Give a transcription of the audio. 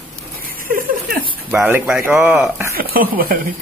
Balik Pak Eko. Oh, balik.